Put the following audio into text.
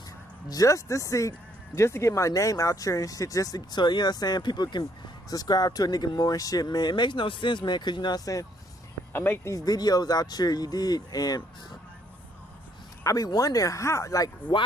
Just to get my name out here and shit, so, you know what I'm saying, people can subscribe to a nigga more and shit, man. It makes no sense, man, because you know what I'm saying, I make these videos out here, you dig, and I be wondering how, like, why.